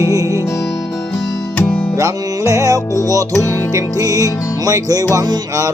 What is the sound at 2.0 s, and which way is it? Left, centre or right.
Music, right.